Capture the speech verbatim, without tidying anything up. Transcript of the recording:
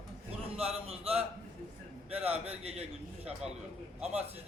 Kurumlarımızla beraber gece gündüz çabalıyoruz. Ama siz